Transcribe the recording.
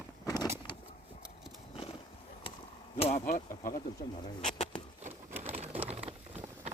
너 바깥으로 좀 말아야겠어.